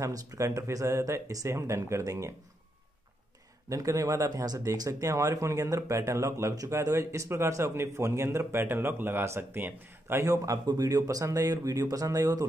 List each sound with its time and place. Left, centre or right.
0.0 s speech: right
3.6 s speech: right
10.2 s speech: right